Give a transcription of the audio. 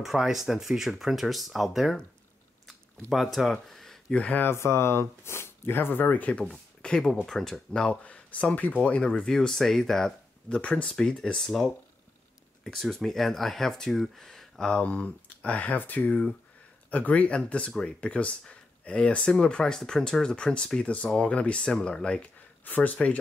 Priced and featured printers out there, but you have a very capable printer. Now, some people in the review say that the print speed is slow. Excuse me, and I have to agree and disagree, because a similar priced printer, the print speed is all going to be similar. Like first page